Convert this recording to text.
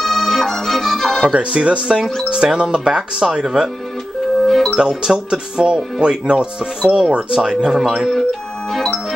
Okay, see this thing? Stand on the back side of it. That'll tilt it forward. Wait, no, it's the forward side. Never mind.